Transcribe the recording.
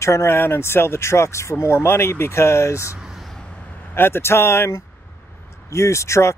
Turn around and sell the trucks for more money, because at the time, used trucks